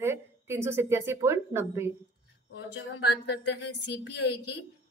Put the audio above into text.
है 387.90। और जब हम बात करते हैं सीपीआई की,